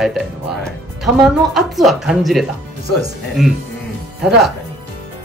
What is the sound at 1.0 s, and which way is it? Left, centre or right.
A woman's voice, centre.